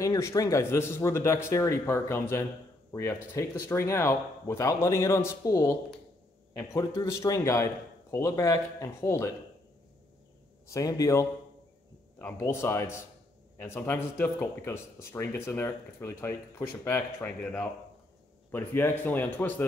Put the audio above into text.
In your string guides, this is where the dexterity part comes in, where you have to take the string out without letting it unspool and put it through the string guide, pull it back and hold it. Same deal on both sides. And sometimes it's difficult because the string gets in there, it gets really tight, push it back, try and get it out. But if you accidentally untwist this,